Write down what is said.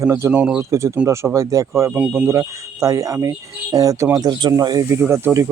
দেখানোর জন্য অনুরোধ করছি, তোমরা সবাই দেখো। এবং বন্ধুরা, তাই আমি তোমাদের জন্য এই ভিডিওটা তৈরি।